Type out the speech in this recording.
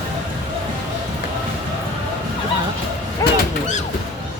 ชิบหายแล้ว